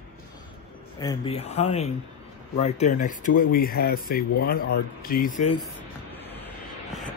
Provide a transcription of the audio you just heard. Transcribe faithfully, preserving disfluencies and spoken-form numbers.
And behind, right there next to it, we have Say One, our Jesus.